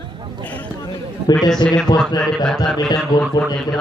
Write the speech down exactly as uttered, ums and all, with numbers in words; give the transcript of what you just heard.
Metre second post रे बेहतर metre goal post.